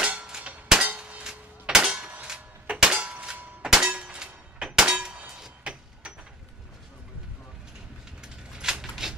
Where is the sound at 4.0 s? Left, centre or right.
Centre.